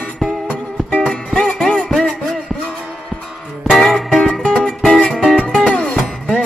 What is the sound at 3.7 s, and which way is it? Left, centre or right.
Music, centre.